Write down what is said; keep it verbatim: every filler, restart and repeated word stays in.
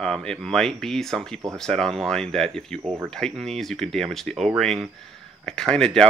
Um, it might be, some people have said online that if you over tighten these, you can damage the O-ring. I kind of doubt.